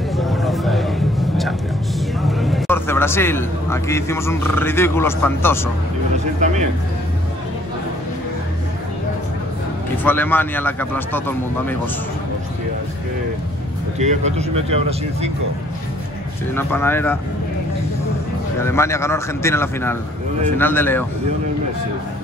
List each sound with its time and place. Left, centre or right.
0.1 s a sound: centre
2.2 s a man's voice: centre
6.1 s a sound: centre
10.0 s a man's voice: centre
13.9 s speech: centre
16.5 s a man's voice: centre
18.6 s a man's voice: centre